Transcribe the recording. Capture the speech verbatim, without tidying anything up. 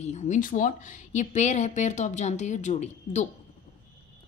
हूँ। Means what, ये pair है, पेयर तो आप जानते ही हो, जोड़ी, दो।